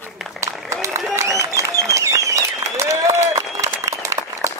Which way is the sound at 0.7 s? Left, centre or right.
Right.